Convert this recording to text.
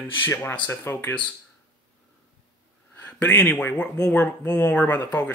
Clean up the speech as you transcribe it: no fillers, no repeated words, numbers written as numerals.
Shit when I said focus. But anyway, we won't worry about the focus.